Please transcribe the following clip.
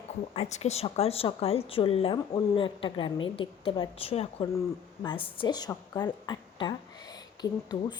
আজকে সকাল সকাল চললাম অন্য একটা গ্রামে। দেখতে পাচ্ছ এখন বাজছে সকাল 8টা, কিন্তু।